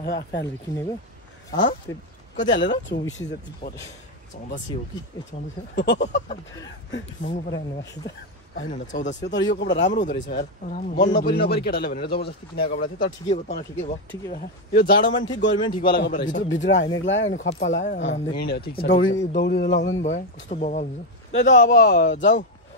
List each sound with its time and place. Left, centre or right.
0.0 s a man's voice: left
1.9 s a man's voice: centre
2.7 s a man's voice: left
5.8 s a man's voice: left
6.9 s a man's voice: left
15.5 s a man's voice: centre; by 20.0 s left
20.0 s a man's voice: left